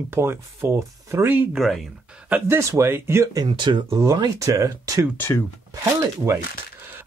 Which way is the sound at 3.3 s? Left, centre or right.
Right.